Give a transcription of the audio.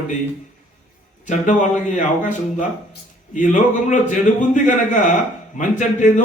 చెడ్డ వాళ్ళకి అవకాశం ఉందా? ఈ లోకంలో చెడు ఉంది కనుక మంచి అంటే ఏందో.